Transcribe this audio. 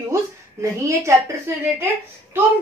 Use नहीं है chapter से रिलेटेड। तो हम।